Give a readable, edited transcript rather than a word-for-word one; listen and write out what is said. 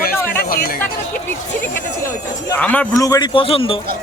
আমার ব্লুবেরি পছন্দ।